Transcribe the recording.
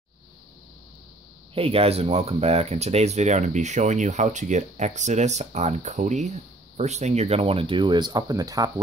Hey guys, and welcome back. In today's video, I'm going to be showing you how to get Exodus on Kodi. First thing you're going to want to do is up in the top